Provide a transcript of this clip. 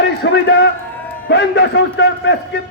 সুবিধা, গোয়েন্দা সংস্থার।